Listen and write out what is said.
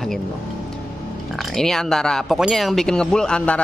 Gitu. Nah, ini antara, pokoknya yang bikin ngebul antara